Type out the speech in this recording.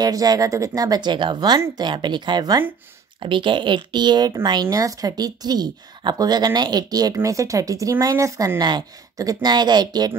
8 जाएगा तो कितना बचेगा 1, तो यहाँ पे लिखा है 1। अभी क्या है 88 माइनस 33, आपको क्या करना है 88 में से 33 माइनस करना है, तो कितना आएगा 88।